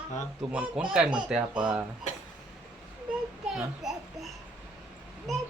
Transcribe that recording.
हा? तुम्हाला कोण काय म्हणते आपा? हा?